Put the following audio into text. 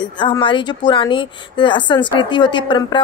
हमारी जो पुरानी संस्कृति होती है, परंपरा।